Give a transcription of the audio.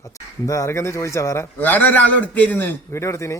എന്താ ആരൊക്കെ എന്താ ചോദിച്ചാ? വേറെ വേറെ ഒരാൾ എടുത്തിരുന്ന്. വീഡിയോ എടുത്തിന്.